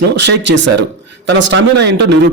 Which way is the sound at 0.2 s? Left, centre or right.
Right.